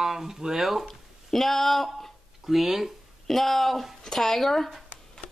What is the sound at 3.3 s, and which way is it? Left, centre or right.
A woman's voice, centre.